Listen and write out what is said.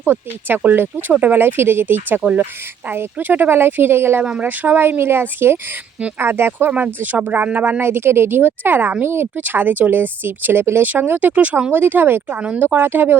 করতে ইচ্ছা করলো, একটু ছোটোবেলায় ফিরে যেতে ইচ্ছা করলো, তাই একটু ছোটোবেলায় ফিরে গেলাম আমরা সবাই মিলে আজকে। আর দেখো আমার সব রান্না বান্না এদিকে রেডি হচ্ছে, আর আমি একটু ছাদে চলে এসেছি। ছেলেপেলের সঙ্গেও তো একটু সঙ্গ দিতে হবে, একটু আনন্দ করাতে হবে।